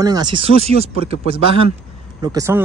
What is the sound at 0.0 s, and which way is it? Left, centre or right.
Speech, centre.